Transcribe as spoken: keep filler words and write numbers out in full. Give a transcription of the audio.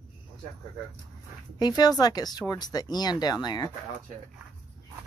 Watch out, Coco. He feels like it's towards the end down there. Okay, I'll check.